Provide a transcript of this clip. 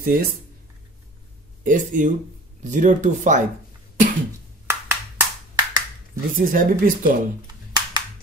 This is SU-025. This is heavy pistol.